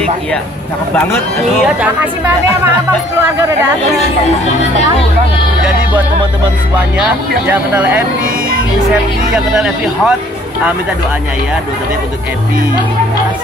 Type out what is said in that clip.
Iya, cakep banget. Aduh. Iya, makasih Babe sama Abang keluarga udah datang. Jadi buat teman-teman semuanya yang kenal Epi, Septi, yang kenal Epi Hot, minta doanya ya, doa terbaik untuk Epi.